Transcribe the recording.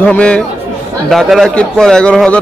মাধ্যমে ডাকাডাকির পর 11,000।